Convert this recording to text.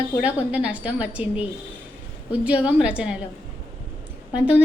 కూడా కొంత నష్టం వచ్చింది. ఉద్యోగం రచనలో. 19.